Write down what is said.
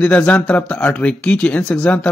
دا ځان طرف ته اټریکټ کی، چې انسیکټ ځان.